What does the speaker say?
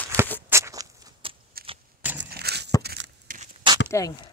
Dang.